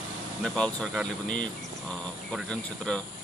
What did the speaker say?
नेपाल सरकारले पनि पर्यटन क्षेत्र।